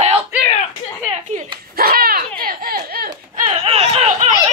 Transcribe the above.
Help!